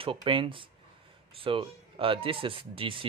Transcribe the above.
Toppanes. So this is DC